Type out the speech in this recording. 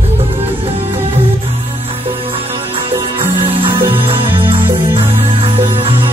(no speech)